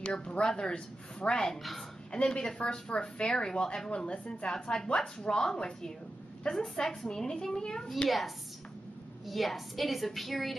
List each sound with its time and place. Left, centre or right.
0.1 s speech: left
9.3 s a woman's voice: centre